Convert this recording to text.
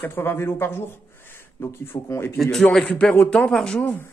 80 vélos par jour. Donc il faut qu'on. Et puis, Et tu en récupères autant par jour?